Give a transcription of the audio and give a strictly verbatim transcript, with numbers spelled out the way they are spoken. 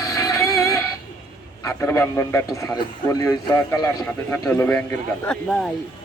হাতের বান্ধনটা একটু ছাড়েন, কলি হইছে কাল আর সাথে সাথে হলো ব্যাঙ্গের গাল। ভাই।